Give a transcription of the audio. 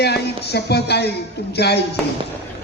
आई शपथ आहे तुमच्या आईची.